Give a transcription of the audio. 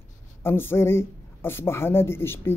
النصيري أصبح نادي إشبيلية.